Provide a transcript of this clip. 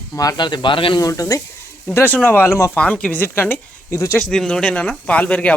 మాట్లాడితే బార్గెనింగ్ ఉంటుంది. ఇంట్రెస్ట్ ఉన్న వాళ్ళు మా ఫామ్కి విజిట్ కండి. ఇది వచ్చేసి దీని తోడేనా పాలు పెరిగే.